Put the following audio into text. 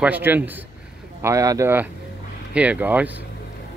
Questions I had here, guys.